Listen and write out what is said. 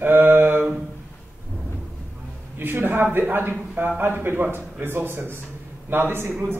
You should have the adequate what? Resources. Now this includes